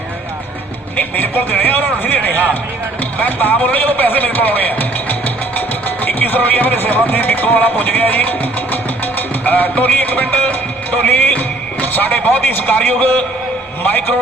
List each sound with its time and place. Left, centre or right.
0.9 s a man's voice: left